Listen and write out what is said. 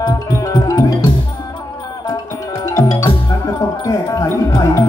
นั้นก็ต้องแก้ไขไป